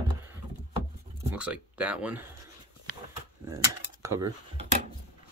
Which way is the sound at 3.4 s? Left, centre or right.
Centre.